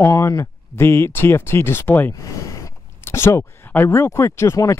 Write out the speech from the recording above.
on the TFT display. So I real quick just want to